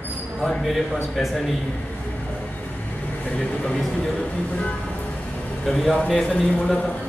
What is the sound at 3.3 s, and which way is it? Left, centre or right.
Speech, centre.